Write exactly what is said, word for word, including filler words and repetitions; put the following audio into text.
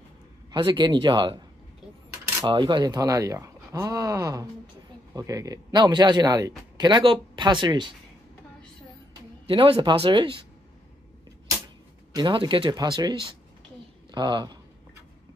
还是给你就好了。好，一块钱掏那里啊？啊，OK OK。那我们现在去哪里？Can I go Pasir Ris? Do you know where's the Pasir Ris? You know how to get to Pasir Ris? 啊。